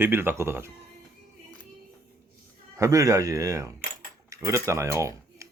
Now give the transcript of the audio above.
회비를 다 걷어가지고. 회비를 내야지. 어렵잖아요.